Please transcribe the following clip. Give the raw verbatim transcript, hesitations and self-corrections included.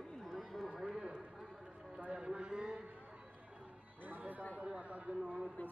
অনেকক্ষণ হয়ে গেল, তাই আপনাকে মাঠে তাড়াতাড়ি আসার জন্য অনুরোধ।